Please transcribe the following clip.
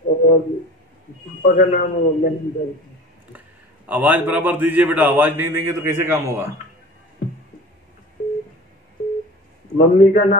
और पापा का नाम महेंद्र। आवाज बराबर दीजिए बेटा, आवाज नहीं देंगे तो कैसे काम होगा? मम्मी का नाम।